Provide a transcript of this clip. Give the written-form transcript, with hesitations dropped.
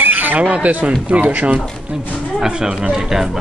I want this one. Here you go, Sean. Actually, I was going to take that, but.